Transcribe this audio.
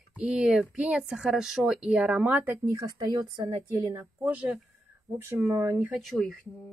И пенятся хорошо, и аромат от них остается на теле, на коже. В общем, не хочу их.